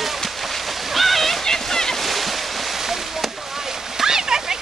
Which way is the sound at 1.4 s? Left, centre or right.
Centre.